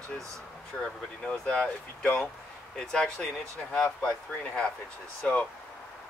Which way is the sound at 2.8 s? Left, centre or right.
Centre.